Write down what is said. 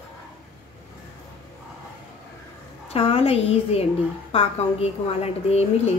చాలా ఈజీ అండి, పాకం గీకం అలాంటిది ఏమీ లేదు.